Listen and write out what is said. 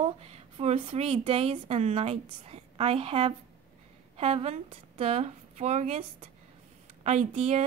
For 3 days and nights. I haven't the foggiest idea.